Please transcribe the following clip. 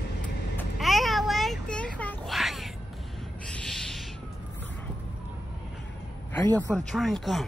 I have Quiet. Shh. Come on. Hurry up for the train come.